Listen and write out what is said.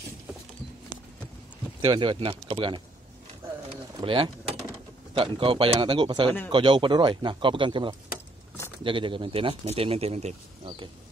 Tewan, tewan. Nah, kau pegang ni. Boleh eh? Tak, kau payah nak tangguk pasal kau jauh pada Roy. Nah, kau pegang kamera. Jaga, jaga, maintain ah. Maintain, maintain, maintain. Okey.